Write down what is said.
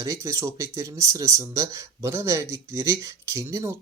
Ve sohbetlerimiz sırasında bana verdikleri kendi